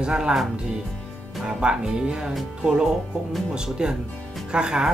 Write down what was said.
Thời gian làm thì bạn ấy thua lỗ cũng một số tiền kha khá.